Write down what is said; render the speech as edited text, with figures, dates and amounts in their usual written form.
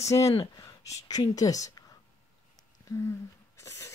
Just drink this.